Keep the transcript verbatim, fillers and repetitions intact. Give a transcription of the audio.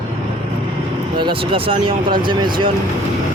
Nagasgasan yung transmission.